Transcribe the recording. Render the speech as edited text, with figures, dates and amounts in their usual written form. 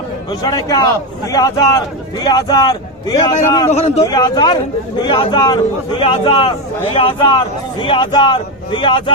200 টাকা, 2000, 2000, 2000, 2000, 2000, 2000, 2000, 2000, 2000।